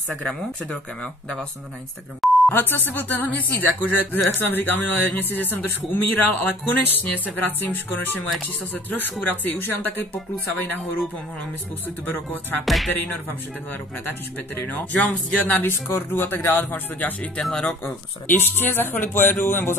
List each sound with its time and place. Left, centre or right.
2.2 s beep: centre
2.5 s speech: left
12.6 s music: centre
14.5 s speech: left
17.4 s speech: centre
17.8 s speech: left